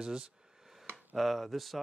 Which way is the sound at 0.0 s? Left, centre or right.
Centre.